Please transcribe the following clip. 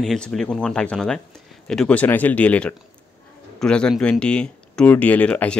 Hills বুলি কোনখন ঠাইক জনা যায়? এইটো কুৱেশ্যন আহিছিল ডিএলএডত, 2022ৰ ডিএলএডত আহিছিল।